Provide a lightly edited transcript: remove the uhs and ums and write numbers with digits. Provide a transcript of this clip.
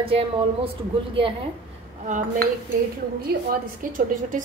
Jam almost घुल गया है। मैं एक प्लेट लूँगी और इसके छोटे छोटे।